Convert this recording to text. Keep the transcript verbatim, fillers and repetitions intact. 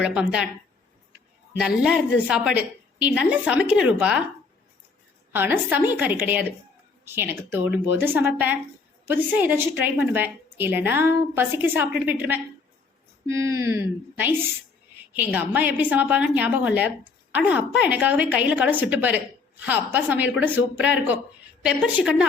குழப்பம்தான். நல்லா இருந்தது சாப்பாடு. நீ நல்லா சமைக்கிற ரூபா. ஆனா சமையக்காரி கிடையாது. எனக்கு தோணும் போது சமைப்பேன். புதுசா ஏதாச்சும் ட்ரை பண்ணுவேன். இல்லைன்னா பசிக்கு சாப்பிட்டுட்டு விட்டுருவேன். ம், நைஸ். எங்க அம்மா எப்படி சமைப்பாங்கன்னு ஞாபகம் இல்லை. ஆனா அப்பா எனக்காகவே கையில கால சுட்டுப்பாரு. அப்பா சமையல் கூட சூப்பரா இருக்கும். Pepper chicken.